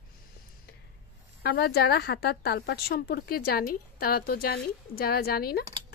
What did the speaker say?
আমরা যারা হাতার তালপাট সম্পর্কে জানি তারা তো জানি, যারা জানি না।